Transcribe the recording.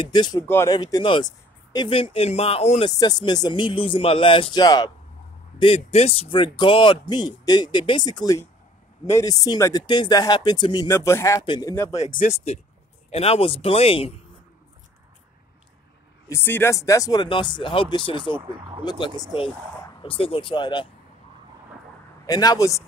Disregard everything else. Even in my own assessments of me losing my last job, they disregard me. They basically made it seem like the things that happened to me never happened. It never existed. And I was blamed. You see, that's what a narcissist... I hope this shit is open. It looked like it's closed. I'm still going to try it out. And I was